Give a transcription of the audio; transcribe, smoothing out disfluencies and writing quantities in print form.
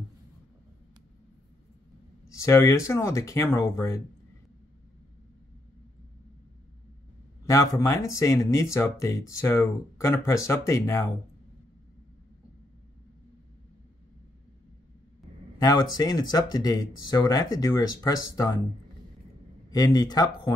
So you're just going to hold the camera over it. Now for mine it's saying it needs to update, so I'm going to press update now. Now it's saying it's up to date, so what I have to do is press done. In the top corner.